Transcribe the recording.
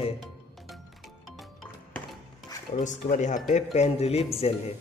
है। और उसके बाद यहाँ पे pain relief jail है।